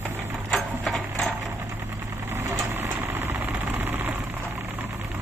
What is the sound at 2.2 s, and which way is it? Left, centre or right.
Vehicle, right.